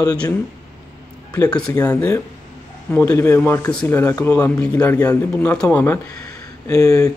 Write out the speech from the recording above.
Aracın plakası geldi. Modeli ve markası ile alakalı olan bilgiler geldi. Bunlar tamamen